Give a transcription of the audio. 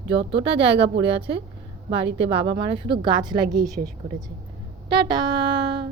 যতটা জায়গা পড়ে আছে বাড়িতে বাবা মারা শুধু গাছ লাগিয়েই শেষ করেছে। টাটা।